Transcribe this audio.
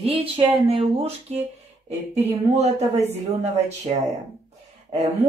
2 чайные ложки перемолотого зеленого чая.